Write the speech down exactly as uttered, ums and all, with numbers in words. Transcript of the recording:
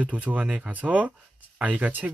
도서관에 가서 아이가 책.